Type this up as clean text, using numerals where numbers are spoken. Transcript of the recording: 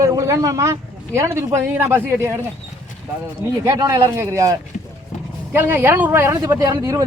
உங்களுக்கு வேணுமாம்மா? 230. நீங்கள் தான் பஸ் கட்டி எடுங்க. நீங்கள் கேட்டோன்னே எல்லாரும் கேட்குறியா? கேளுங்க. 200 ரூபா, 210, 220.